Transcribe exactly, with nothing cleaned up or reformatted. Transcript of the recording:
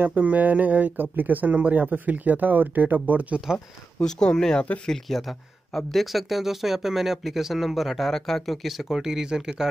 यहाँ पे मैंने एक एप्लीकेशन नंबर यहाँ पे फिल किया था और date of birth जो था उसको हमने यहाँ पे फिल किया था। अब देख सकते हैं दोस्तों, यहाँ पे मैंने एप्लीकेशन नंबर हटा रखा क्योंकि सिक्योरिटी रीज़न के कारण।